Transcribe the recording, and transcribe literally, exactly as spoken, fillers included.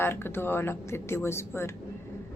सारखं धुवावं लागते दिवसभर.